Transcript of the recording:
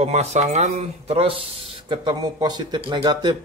Pemasangan terus ketemu positif negatif.